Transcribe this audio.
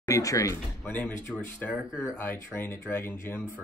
Do you train? My name is George Stericker. I train at Dragon Gym for